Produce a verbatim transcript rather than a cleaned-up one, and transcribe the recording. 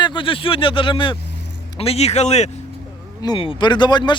Якось ось сьогодні даже ми, ми їхали, ну, передавати машину.